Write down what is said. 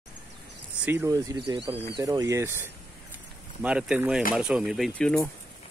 Sí, lo decir para Montero, hoy es martes 9 de marzo de 2021.